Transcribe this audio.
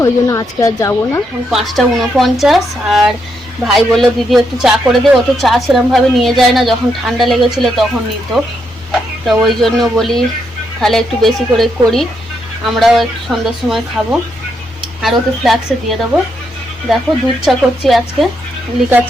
ওই জন্য আজকে আর যাবো না। এখন 5:49। আর ভাই বললো দিদি একটু চা করে দে, ও তো চা সেরমভাবে নিয়ে যায় না, যখন ঠান্ডা লেগেছিলো তখন নিত। তো ওই জন্য বলি তাহলে একটু বেশি করে করি, আমরাও একটু সন্ধ্যার সময় খাবো। আর ওকে ফ্লাক্সে দিয়ে দেবো। দেখো দুধ চা করছি আজকে, লিকার।